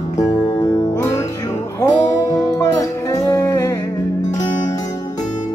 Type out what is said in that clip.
Would you hold my hand?